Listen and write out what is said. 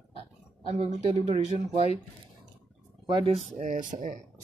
I'm going to tell you the reason why this.